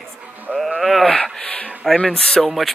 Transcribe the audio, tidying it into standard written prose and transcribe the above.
I'm in so much